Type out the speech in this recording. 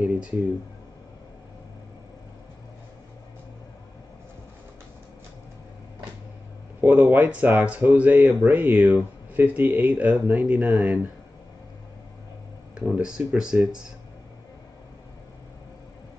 82. For the White Sox, Jose Abreu, 58 of 99. Going to Super Sits.